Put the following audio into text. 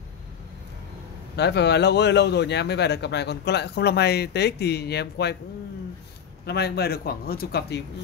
Đấy, phải là lâu ơi lâu rồi nhà em mới về được cặp này. Còn có lại 052 TX thì nhà em quay cũng năm nay cũng về được khoảng hơn chục cặp thì cũng.